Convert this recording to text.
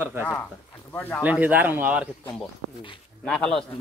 చెప్తా. ఇలాంటి దారం నువ్వు ఆవారికి ఎత్తుకోబో, నాకల్లా వస్తుంది.